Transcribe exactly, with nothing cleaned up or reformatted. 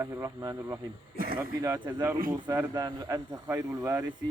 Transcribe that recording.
Bismillahirrahmanirrahim. Rabbi la tezarhu ferden ve ente hayrul varisin.